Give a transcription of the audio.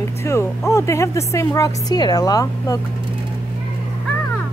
Too. Oh, they have the same rocks here, Ella. Look.